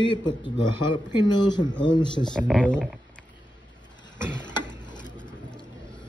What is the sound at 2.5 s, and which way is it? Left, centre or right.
Speech, centre.